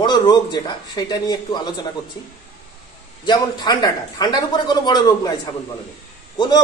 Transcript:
বড় রোগ যেটা, সেটা নিয়ে একটু আলোচনা করছি। যেমন ঠান্ডার উপরে কোনো বড় রোগ নাই ছাগল পালনে, কোনো।